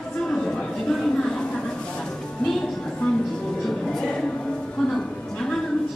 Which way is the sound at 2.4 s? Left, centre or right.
Centre.